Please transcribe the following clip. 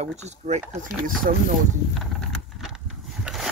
Which is great because he is so noisy.